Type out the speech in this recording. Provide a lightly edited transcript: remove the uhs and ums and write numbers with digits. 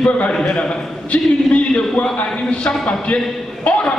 Peuvent arriver là-bas. Si une mine de bois arrive sans papier, on